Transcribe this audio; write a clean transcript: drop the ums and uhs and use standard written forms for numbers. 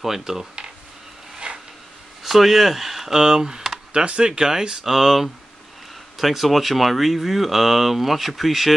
Point though. So yeah, that's it, guys. Thanks for watching my review. Much appreciated.